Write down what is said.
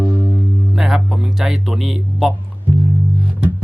นะครับ ผมยังใจ๊ตั๋วนี้บล็อก